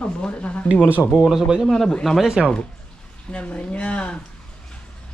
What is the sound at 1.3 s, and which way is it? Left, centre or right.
Speech, centre.